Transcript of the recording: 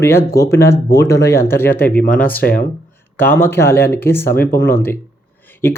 గోపీనాథ్ బోర్డోలోయ్ అంతర్జాతీయ విమానాశ్రయం కామాఖ్య ఆలయానికి సమీపంలో ఉంది.